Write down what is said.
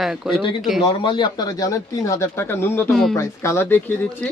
এটা কিন্তু নরমালি আপনারা জানেন 3000 টাকা ন্যূনতম প্রাইস। কালার দেখিয়ে দিচ্ছি।